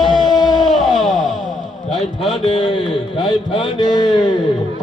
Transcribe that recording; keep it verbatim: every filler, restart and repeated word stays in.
ဒိုင်ဖန်းနေဒိုင်ဖန်းနေ။